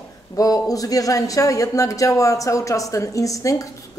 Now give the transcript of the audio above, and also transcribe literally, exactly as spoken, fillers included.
Bo u zwierzęcia jednak działa cały czas ten instynkt,